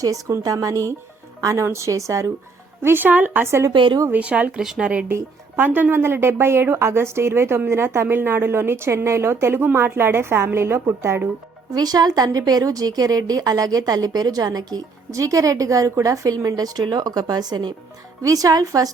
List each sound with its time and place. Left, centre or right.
0.0 s a woman's voice: right
1.6 s a woman's voice: right
2.8 s speech: right
4.6 s speech: centre
4.9 s a woman's voice: centre; by 11.2 s right
11.7 s a woman's voice: right
18.2 s a woman's voice: right